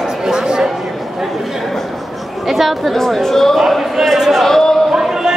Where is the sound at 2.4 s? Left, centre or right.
Centre.